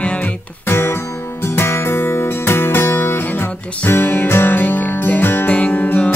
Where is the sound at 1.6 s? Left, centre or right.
Left.